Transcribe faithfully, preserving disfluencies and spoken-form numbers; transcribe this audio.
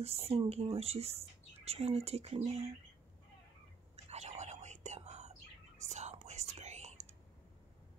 Singing while she's trying to take her nap. I don't want to wake them up, so I'm whispering.